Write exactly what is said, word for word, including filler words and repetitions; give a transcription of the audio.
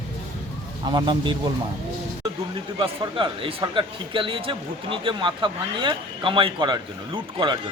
আমার নাম বীরবল মাহাতো। দুর্নীতিবাজ সরকার, এই সরকার ঠিকা নিয়েছে ভূতনিকে মাথা ভাঙিয়ে কামাই করার জন্য, লুট করার জন্য।